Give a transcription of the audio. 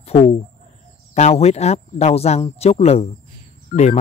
Phù, cao huyết áp, đau răng, chốc lở. Để mà.